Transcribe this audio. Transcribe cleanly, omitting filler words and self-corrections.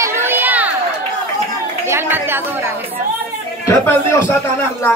Aleluya. Mi alma te adora, Jesús. ¿Qué perdió Satanás? La